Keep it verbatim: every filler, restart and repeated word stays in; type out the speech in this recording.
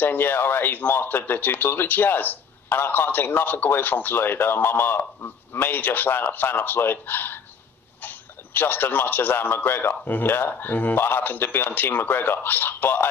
Saying, yeah, all right, he's mastered the two tools, which he has. And I can't take nothing away from Floyd. Um, I'm a major fan, fan of Floyd, just as much as I'm McGregor, mm-hmm. yeah? Mm-hmm. But I happen to be on Team McGregor. But